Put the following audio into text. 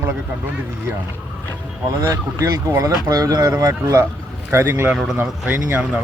നമ്മളൊക്കെ കണ്ടുകൊണ്ടിരിക്കുകയാണ്. വളരെ കുട്ടികൾക്ക് വളരെ പ്രയോജനകരമായിട്ടുള്ള കാര്യങ്ങളാണ് ഇവിടെ ട്രെയിനിങ്ങാണ്.